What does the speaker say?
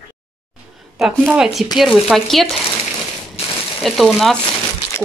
Так, ну давайте первый пакет. Это у нас.